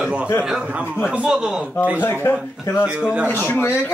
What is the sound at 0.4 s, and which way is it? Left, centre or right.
Speech, centre.